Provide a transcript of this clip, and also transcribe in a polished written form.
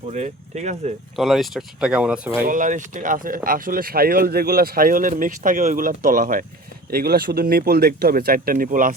পরে, ঠিক আছে। তলার স্ট্রাকচারটা কেমন আছে ভাই? তলার স্টিক আছে। আসলে সাইহল যেগুলা সাইহলের মিক্স থাকে ওইগুলার তলা হয়। এগুলা শুধু নিপল দেখতে হবে, চারটা নিপল।